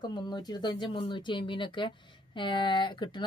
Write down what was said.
325, 350-നൊക്കെ കിട്ടുന്ന.